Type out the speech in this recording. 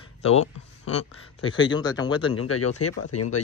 Tủ. Thì khi chúng ta trong quá trình chúng ta vô thép thì chúng ta.